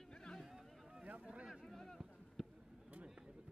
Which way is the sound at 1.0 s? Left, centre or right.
Right.